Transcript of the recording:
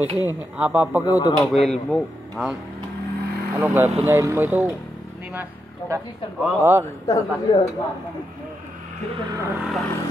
Sih apa-apa itu nganggo ilmu. Kalau nggak punya ilmu itu Ini Mas. Oh.